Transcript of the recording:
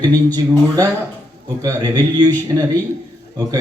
నుంచి కూడా ఒక రెవల్యూషనరీ, ఒక